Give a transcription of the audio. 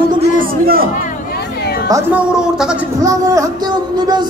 넘기겠습니다. 마지막으로 우리 다 같이 플랑을 함께 흔들면서.